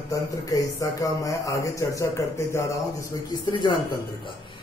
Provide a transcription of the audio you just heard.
तंत्र के हिस्सा का मैं आगे चर्चा करते जा रहा हूं, जिसमें कि स्त्री जनन तंत्र का।